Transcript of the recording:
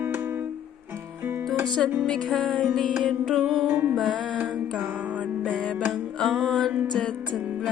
ตัวฉันไม่เคยเรียนรู้มาก่อนแม่บังอ่อนจะทำ